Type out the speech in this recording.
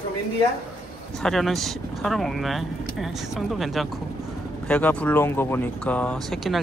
From India. 사료는 사료 먹네. 예, 식성도 괜찮고 배가 불러온 거 보니까 새끼 날.